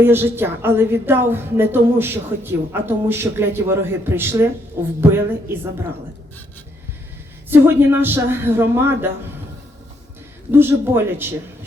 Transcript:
Життя, але віддав не тому, що хотів, а тому, що кляті вороги прийшли, вбили і забрали. Сьогодні наша громада дуже боляче.